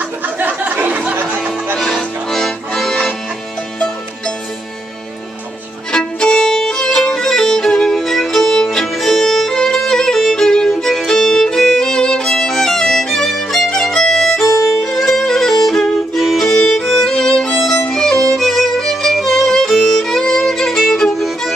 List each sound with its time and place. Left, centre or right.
0.4 s a sound: right
1.1 s music: right
2.3 s accordion: centre
5.9 s violin: centre
10.7 s music: centre
11.1 s violin: centre
16.4 s music: centre